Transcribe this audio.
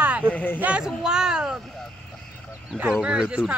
That's wild. We go over here through the